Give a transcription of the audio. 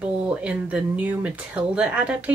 In the new Matilda adaptation.